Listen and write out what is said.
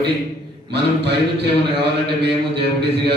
మనం పైనుంచి ఏమైనా కావాలంటే మేము జెడ్పీటీసీ గారు.